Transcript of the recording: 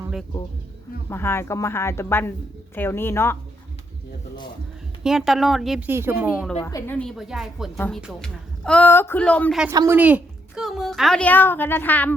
เลยกู มาหายก็มาหายแต่บ้านแถวนี้เนาะ เฮียตลอด เฮียตลอด 24 ชั่วโมงเลยวะ มันเป็นแนวนี้บ่ยาย ฝนจะมีตกนะ เออ คือลมแท้ซะมื้อนี้ คือมือ เอาเดี๋ยวก็จะถาม